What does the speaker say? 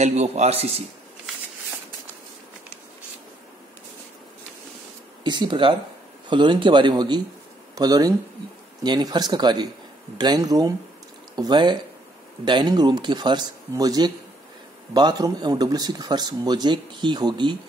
LB of RCC। इसी प्रकार flooring के बारे में होगी। फ्लोरिंग यानी फर्श का कार्य, ड्राइंग रूम व डाइनिंग रूम के फर्श मोजेक, बाथरूम एवं WC की फर्श मोजेक की होगी।